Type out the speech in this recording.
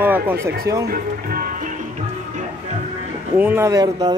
Nueva Concepción. Una verdadera.